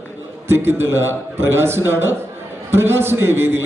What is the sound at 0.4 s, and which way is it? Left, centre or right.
A man's voice, right.